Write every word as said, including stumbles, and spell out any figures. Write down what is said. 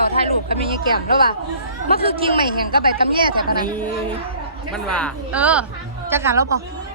ถ่ายรูปกับมียายแก้มแล้วว่ามันคือกิ่งไม้แห้งกับใบตำแย่แต่พะนะ นี่มันว่า เออจัดการแล้วปอ